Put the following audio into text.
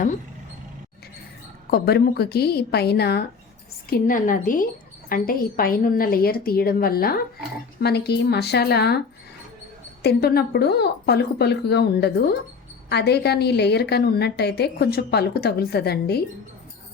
కొబ్బరి ముక్కకి పైన స్కిన్ అన్నది, అంటే ఈ పైన ఉన్న లేయర్ తీయడం వల్ల మనకి మసాలా తింటున్నప్పుడు పలుకు పలుకుగా ఉండదు. అదే కానీ లేయర్ కానీ ఉన్నట్టయితే కొంచెం పలుకు తగులుతుందండి.